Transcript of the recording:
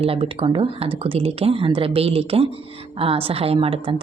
ಎಲ್ಲ ಬಿಟ್ಕೊಂಡು ಅದು ಕುದಿಲಿಕ್ಕೆ, ಅಂದರೆ ಬೇಯಲಿಕ್ಕೆ ಸಹಾಯ ಮಾಡುತ್ತಂತ.